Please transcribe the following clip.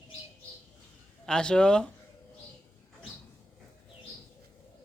আসো।